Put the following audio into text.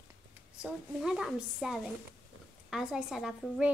So now that I'm 7, as I said, I've really